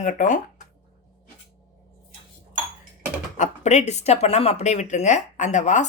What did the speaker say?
அப்படியே டிஸ்டர்ப் பண்ணாமல் அப்படியே விட்டுருங்க. அந்த வாசம்.